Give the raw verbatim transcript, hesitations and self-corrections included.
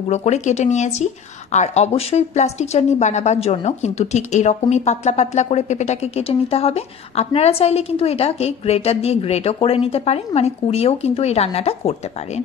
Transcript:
টুকরো করে কেটে নিয়েছি। আর অবশ্যই প্লাস্টিক চাটনি বানাবার জন্য কিন্তু ঠিক এরকমই পাতলা পাতলা করে পেঁপেটাকে কেটে নিতে হবে। আপনারা চাইলে কিন্তু এটাকে গ্রেটার দিয়ে গ্রেটও করে নিতে পারেন, মানে কুড়িয়েও কিন্তু এই রান্নাটা করতে পারেন।